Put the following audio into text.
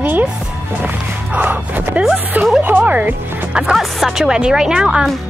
These. This is so hard. I've got such a wedgie right now.